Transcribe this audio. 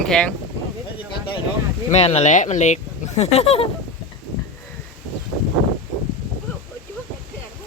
แข็ง แม่นนั่นแหละมันเล็ก